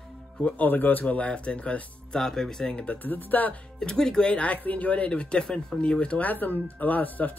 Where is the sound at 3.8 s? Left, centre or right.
Centre.